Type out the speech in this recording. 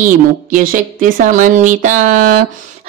ముఖ్యశక్తి సమన్విత.